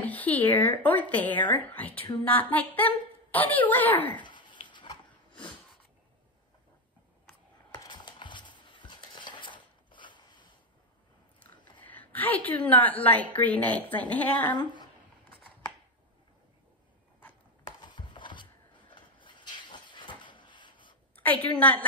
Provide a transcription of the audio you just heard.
Here or there. I do not like them anywhere. I do not like green eggs and ham. I do not